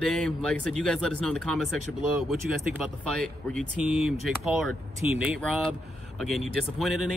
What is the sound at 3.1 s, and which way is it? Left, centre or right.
Speech, centre.